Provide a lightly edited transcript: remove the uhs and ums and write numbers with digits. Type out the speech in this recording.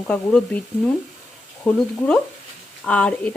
লঙ্কা গুঁড়ো, বিট নুন, হলুদ গুঁড়ো। আর এটা।